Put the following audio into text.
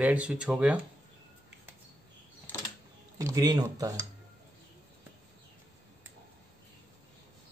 Red switch हो गया, green होता है।